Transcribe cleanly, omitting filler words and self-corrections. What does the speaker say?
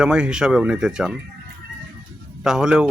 জামাই হিসাবেও নিতে চান, তাহলেও।